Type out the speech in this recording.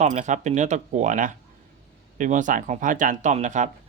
ต้อมนะครับ เป็นเนื้อตะกั่วนะ เป็นมวลสารของพระอาจารย์ต้อมนะครับ